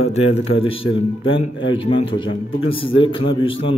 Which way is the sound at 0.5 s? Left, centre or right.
Left.